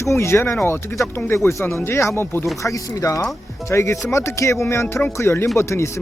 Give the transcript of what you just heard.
시공 이전에는 어떻게 작동되고 있었는지 한번 보도록 하겠습니다. 자, 여기 스마트키에 보면 트렁크 열림 버튼이 있습니다.